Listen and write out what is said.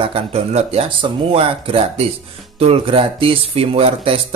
Silahkan download ya, semua gratis. Tool gratis, firmware tester.